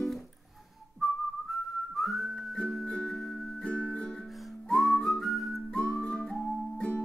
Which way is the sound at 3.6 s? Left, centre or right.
Centre.